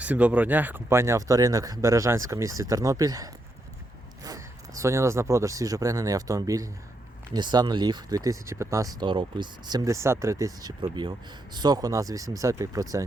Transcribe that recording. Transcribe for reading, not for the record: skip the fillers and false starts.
Всім доброго дня, компанія «Авторинок» Бережанська, місті Тернопіль. Сьогодні у нас на продаж свіжопригнаний автомобіль Nissan Leaf 2015 року, 73 тисячі пробігу. СОХ у нас 85%.